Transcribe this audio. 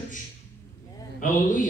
Hallelujah.